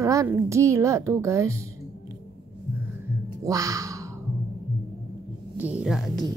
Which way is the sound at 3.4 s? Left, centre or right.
Centre.